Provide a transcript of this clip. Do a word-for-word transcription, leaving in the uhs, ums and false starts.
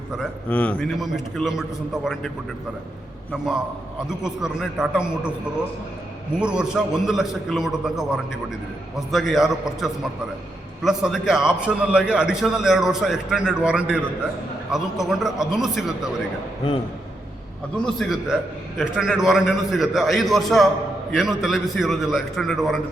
Minimum ಇಷ್ಟು kilometres ಅಂತ warranty ಕೊಟ್ಟಿರ್ತಾರೆ. ನಮ್ಮ ಅದಕ್ಕೋಸ್ಕರನೇ ಟಾಟಾ ಮೋಟರ್ಸ್ ಅವರು ಮೂರು ವರ್ಷ ಒಂದು ಲಕ್ಷ ಕಿಲೋಮೀಟರ್ ತನಕ ವಾರಂಟಿ ಕೊಟ್ಟಿದ್ದೀವಿ, ಹೊಸದಾಗಿ ಯಾರು ಪರ್ಚೇಸ್ ಮಾಡ್ತಾರೆ. ಪ್ಲಸ್ ಅದಕ್ಕೆ ಆಪ್ಷನಲ್ ಆಗಿ ಅಡಿಷನಲ್ ಎರಡು ವರ್ಷ ಎಕ್ಸ್ಟೆಂಡೆಡ್ ವಾರಂಟಿ ಇರುತ್ತೆ. ಅದನ್ನು ತೊಗೊಂಡ್ರೆ ಅದನ್ನು ಸಿಗುತ್ತೆ ಅವರಿಗೆ. ಹ್ಞೂ ಅದನ್ನು ಸಿಗುತ್ತೆ, ಎಕ್ಸ್ಟೆಂಡೆಡ್ ವಾರಂಟಿನೂ ಸಿಗುತ್ತೆ. ಐದು ವರ್ಷ ಏನು ತಲೆಬಿಸಿ ಇರೋದಿಲ್ಲ ಎಕ್ಸ್ಟೆಂಡೆಡ್ ವಾರಂಟಿ.